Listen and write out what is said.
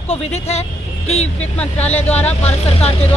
को विदित है कि वित्त मंत्रालय द्वारा, भारत सरकार के द्वारा।